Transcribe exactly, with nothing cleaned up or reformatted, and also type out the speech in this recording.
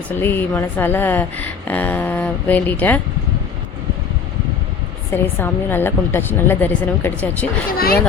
சொல்லி மனசால் வேண்டிட்டேன். சரி, சாமியும் நல்லா கும்பிட்டாச்சு, நல்ல தரிசனமும் கிடைச்சாச்சு. இதுதான்.